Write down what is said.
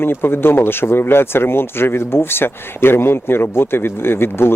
Мені повідомили, що, виявляється, ремонт вже відбувся і ремонтні роботи відбулися.